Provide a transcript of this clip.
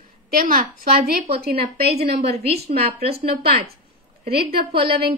તેમાં સ્વાધ્યાય પોથીના page number 20માં પ્રશ્ન 5, Read the following.